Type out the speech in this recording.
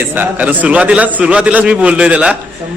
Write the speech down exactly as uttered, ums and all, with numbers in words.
कारण सुरुवातीलाच सुरुवातीलाच मी बोललोय त्याला.